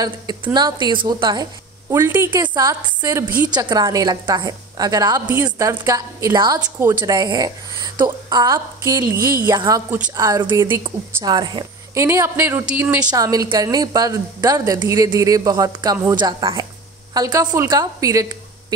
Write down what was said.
दर्द इतना तेज होता है, उल्टी के साथ सिर भी चकराने लगता है। अगर आप भी इस दर्द का इलाज खोज रहे हैं तो आपके लिए यहाँ कुछ आयुर्वेदिक उपचार हैं। इन्हें अपने रूटीन में शामिल करने पर दर्द धीरे धीरे बहुत कम हो जाता है। हल्का फुल्का पीरियड।